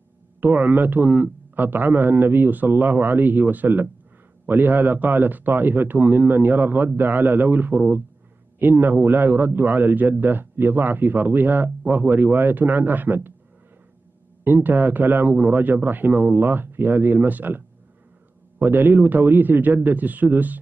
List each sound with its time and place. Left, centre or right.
0.4 s a man's voice: right
14.4 s a man's voice: right